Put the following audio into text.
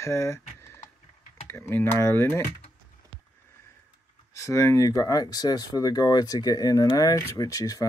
Get me nail in it. So then you've got access for the guy to get in and out, which is